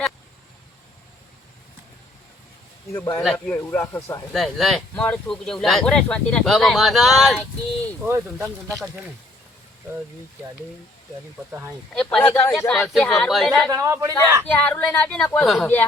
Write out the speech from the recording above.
એને બહાર પીવે એવું રાખે સાહેબ. લઈ લઈ. મોડું થૂક જેવું લાગે. ઓરે શાંતિ રાખ. બાબા માનલ. લાયકી. ઓય, ધૂમધામ ધંધા કરશે નહીં. 10, 20, 40, 40, 50, 60. એ પછી ગણજે, કાલથી હારું લઈને ગણવા પડી લ્યા. કાલથી હારું લઈને આવજે ને કોઈ બે.